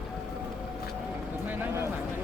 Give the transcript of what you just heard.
แม่นั่งข้างหลังเลย